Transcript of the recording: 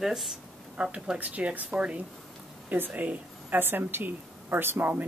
This Optiplex GX40 is a SMT, or small mini